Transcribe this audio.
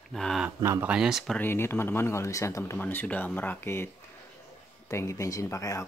Nah, penampakannya seperti ini teman-teman. Kalau misalnya teman-teman sudah merakit tangki bensin pakai.